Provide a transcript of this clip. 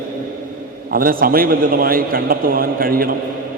അതിനെ സമയബന്ധിതമായി കണ്ടെത്തുവാൻ കഴിയണം.